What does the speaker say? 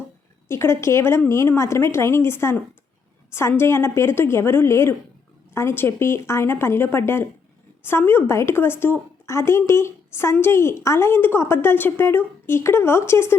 ఇక్కడ కేవలం నేను మాత్రమే ట్రైనింగ్ ఇస్తాను. సంజయ్ అన్న పేరుతో ఎవరూ లేరు అని చెప్పి ఆయన పనిలో పడ్డారు. సంయు బయటకు వస్తూ, అదేంటి సంజయ్ అలా ఎందుకు అబద్ధాలు చెప్పాడు? ఇక్కడ వర్క్ చేస్తున్న